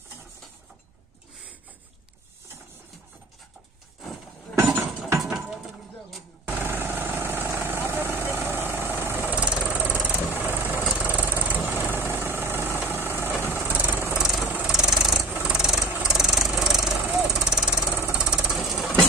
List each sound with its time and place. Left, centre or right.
4.6 s a sound: right
5.2 s a sound: centre
6.4 s vehicle: right
9.3 s vehicle: centre
10.3 s vehicle: right
10.8 s vehicle: centre
14.1 s engine: centre
14.7 s a sound: centre
15.4 s vehicle: centre
18.1 s jackhammer: centre